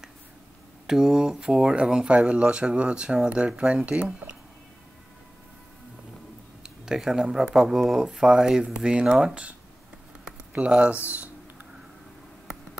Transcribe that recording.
2, 4 এবং 5-এর লসাগু হচ্ছে আমাদের 20। তো এখানে আমরা পাবো 5 V naught plus.